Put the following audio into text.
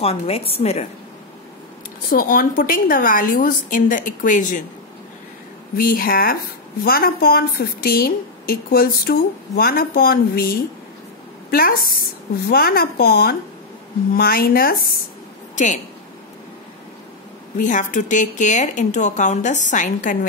Convex mirror. So on putting the values in the equation, we have 1 upon 15 equals to 1 upon V plus 1 upon minus 10. We have to take care into account the sign convention.